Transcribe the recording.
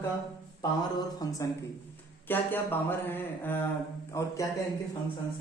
का पावर और फंक्शन की, क्या क्या पावर है और क्या क्या इनके फंक्शंस।